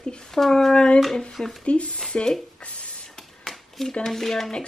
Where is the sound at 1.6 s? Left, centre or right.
Left.